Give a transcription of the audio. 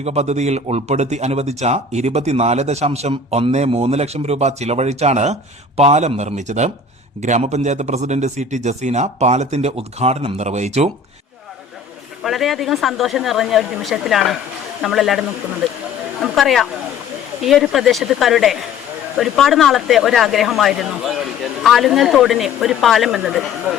പദ്ധതിയിൽ ഉൾപ്പെടുത്തി അനുവദിച്ച 24.13 ലക്ഷം രൂപ ചിലവഴിച്ചാണ് പാലം നിർമ്മിച്ചത്. ഗ്രാമപഞ്ചായത്ത് president CT Jaseena പാലത്തിന്റെ ഉദ്ഘാടനം നിർവഹിച്ചു. വളരെയധികം സന്തോഷം നിറഞ്ഞ ഒരു നിമിഷത്തിലാണ് നമ്മളെല്ലാവരും നിൽക്കുന്നത്. നമുക്കറിയാം, ഈ ഒരു പ്രദേശത്തുകാരുടെ ഒരുപാട് നാളത്തെ ഒരാഗ്രഹമായിരുന്നു ആലുങ്ങൽ തോടിന് ഒരു പാലം എന്നത്.